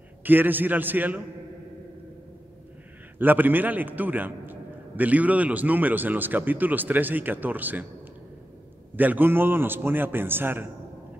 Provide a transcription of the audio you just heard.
¿Quieres ir al cielo? La primera lectura del libro de los Números en los capítulos 13 y 14 de algún modo nos pone a pensar.